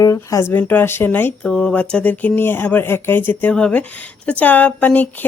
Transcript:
হাজবেন্ডও আসে নাই, তো বাচ্চাদেরকে নিয়ে আবার একাই যেতে হবে। তো চা পানি।